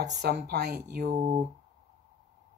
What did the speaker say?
At some point you